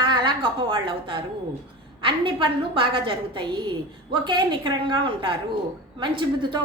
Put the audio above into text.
చాలా గొప్పవాళ్ళు అవుతారు. అన్ని పనులు బాగా జరుగుతాయి. ఒకే నికరంగా ఉంటారు. మంచి బుద్ధితో.